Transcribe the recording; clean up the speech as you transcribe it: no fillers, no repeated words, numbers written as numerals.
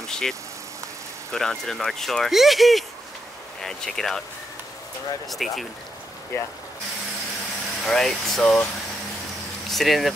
Shit. Go down to the North Shore and check it out. Stay tuned. Yeah. Alright, so sitting in the